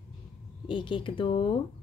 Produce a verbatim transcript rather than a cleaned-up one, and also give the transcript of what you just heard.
एक एक दो।